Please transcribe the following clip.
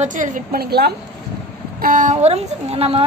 வச்சு ஃபிட் பண்ணிக்கலாம். ஒரு நிமிஷம் நம்ம.